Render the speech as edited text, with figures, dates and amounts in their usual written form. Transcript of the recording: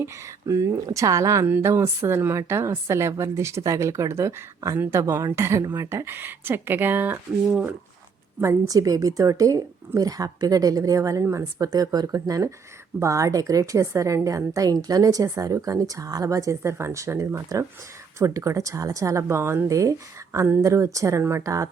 చాలా అందం వస్తుంది అనమాట. అస్సలు ఎవరి దిష్టి తగలకూడదు, అంత బాగుంటారనమాట. చక్కగా మంచి బేబీతోటి మీరు హ్యాపీగా డెలివరీ అవ్వాలని మనస్ఫూర్తిగా కోరుకుంటున్నాను. బాగా డెకరేట్ చేశారండి, అంతా ఇంట్లోనే చేశారు, కానీ చాలా బాగా చేశారు ఫంక్షన్ అనేది మాత్రం. ఫుడ్ కూడా చాలా చాలా బాగుంది. అందరూ వచ్చారనమాట.